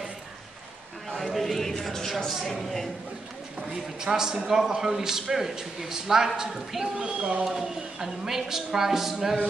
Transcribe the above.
I believe and trust in him. Do you believe and trust in God the Holy Spirit, who gives light to the people of God and makes Christ known?